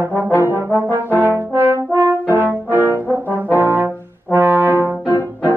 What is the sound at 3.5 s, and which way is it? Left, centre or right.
Brass instrument, right.